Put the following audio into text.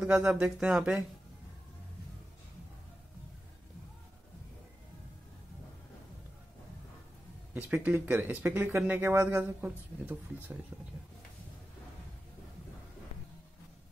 Guys आप देखते हैं यहाँ पे इस पे क्लिक करें। इस पे क्लिक करने के बाद गाइस आपको ये तो फुल साइज आ गया।